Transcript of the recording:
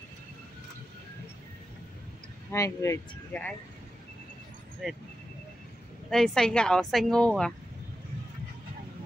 Hai người chị gái. Đây xay gạo, xay ngô à?